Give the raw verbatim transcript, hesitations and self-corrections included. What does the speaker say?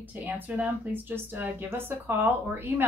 To answer them, please just uh, give us a call or email.